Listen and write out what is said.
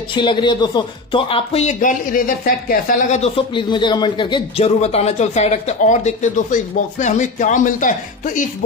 अच्छी लग रही है दोस्तों। तो आपको ये girl eraser set कैसा लगा दोस्तों, प्लीज मुझे कमेंट करके जरूर बताना। चलो साइड रखते हैं और देखते हैं दोस्तों इस बॉक्स में हमें क्या मिलता है। तो इस